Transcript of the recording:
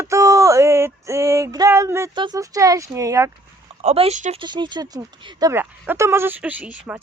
To gramy to co wcześniej, jak obejrzcie wcześniejsze odcinki. Dobra, no to możesz już iść, Maciek.